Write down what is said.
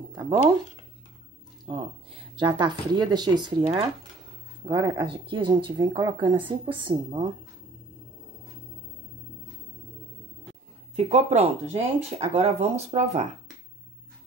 Tá bom? Ó, já tá fria, deixei esfriar. Agora, aqui a gente vem colocando assim por cima, ó. Ficou pronto, gente. Agora vamos provar.